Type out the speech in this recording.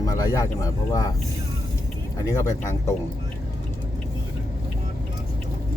มารยาทกันหน่อยเพราะว่า อันนี้ก็เป็นทางตรง